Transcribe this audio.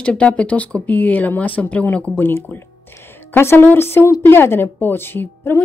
Aștepta pe toți copiii ei la masă împreună cu bunicul. Casa lor se umplea de nepoți și rămânea.